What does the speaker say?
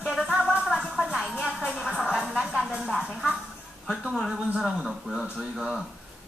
อยากจะทราบว่าสมาชิกคนไหนเนี่ยเคยมีประสบการณ์ทางด้านการเดินแบบไหมคะ 활동을 해본 사람은 없고요. 저희가.